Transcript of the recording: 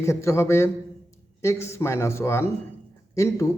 ক্ষেত্রে হবে x minus one into.